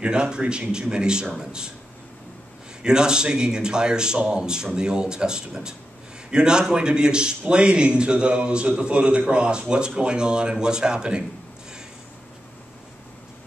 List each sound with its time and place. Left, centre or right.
0.0 s speech: centre
2.8 s a man's voice: centre